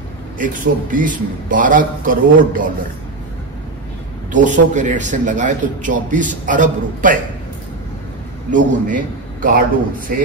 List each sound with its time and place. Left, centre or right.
0.4 s a man's voice: right
4.3 s a man's voice: right
8.5 s a man's voice: right